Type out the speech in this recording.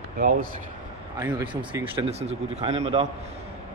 Raus. Einrichtungsgegenstände sind so gut wie keine mehr da.